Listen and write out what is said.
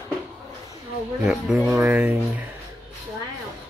Got boomerang. Wow.